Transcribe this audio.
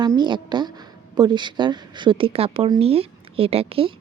আমি একটা পরিষ্কার সুতি কাপড় নিয়ে এটাকে।